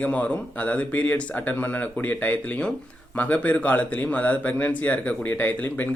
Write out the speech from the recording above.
வரும். அதாவது periods attend பண்ணக்கூடிய டயத்துலையும் மகப்பேறு காலத்திலையும், அதாவது ப்ரெக்னன்சியாக இருக்கக்கூடிய டயத்துலையும் பெண்கள்.